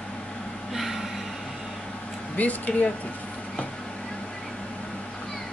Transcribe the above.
Wees creatief.